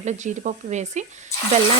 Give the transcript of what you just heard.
జీడిపప్పు వేసి బెల్లాన్ని.